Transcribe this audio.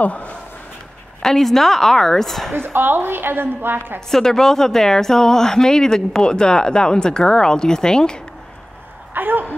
And he's not ours. There's Ollie and then the black cat. So they're both up there. So maybe that one's a girl, do you think? I don't